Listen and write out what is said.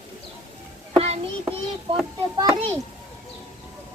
আমি কি করতে পারি?